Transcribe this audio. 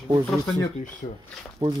Просто нету и все. Пользуются.